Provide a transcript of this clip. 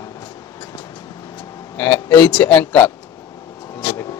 এই যে অ্যাঙ্কার, এই যে দেখুন।